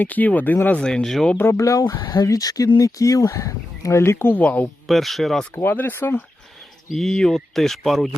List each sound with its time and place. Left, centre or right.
0.0 s speech: left
0.8 s speech: centre
1.4 s speech: left
4.0 s speech: left
4.4 s speech: left
4.9 s speech: centre
5.6 s speech: left
6.9 s speech: centre